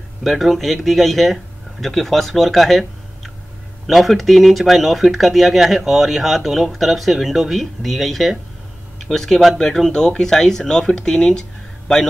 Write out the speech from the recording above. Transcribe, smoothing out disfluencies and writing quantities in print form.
Bedroom 1 दी गई है जो कि फर्स्ट फ्लोर का है, 9 feet 3 inch by 9 feet का दिया गया है और यहाँ दोनों तरफ से विंडो भी दी गई है। उसके बाद बेडरूम 2 की size 9 feet 3 inch by.